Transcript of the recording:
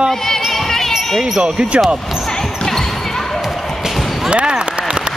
There you go, good job. Yeah.